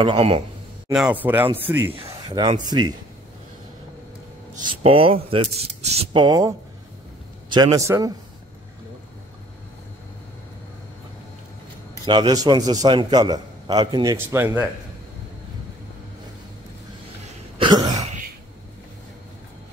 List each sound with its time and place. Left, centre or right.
0.0 s speech: right
0.9 s a man's voice: centre
4.6 s a man's voice: right
12.1 s a man's voice: centre
17.6 s throat clearing: centre